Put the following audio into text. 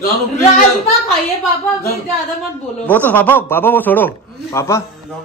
राजमा खाइए पापा, अभी ज्यादा मत बोलो। वो तो पापा, पापा वो छोड़ो पापा।